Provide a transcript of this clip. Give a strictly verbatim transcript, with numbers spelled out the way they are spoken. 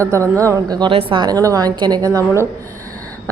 തുറന്ന് നമുക്ക് കുറേ സാധനങ്ങൾ വാങ്ങിക്കാനൊക്കെ നമ്മൾ.